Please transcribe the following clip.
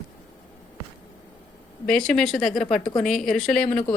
బేత్షెమెషు దగ్గర పట్టుకుని యెరూషలేమునకు.